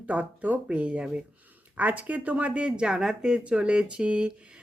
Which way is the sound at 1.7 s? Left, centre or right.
Right.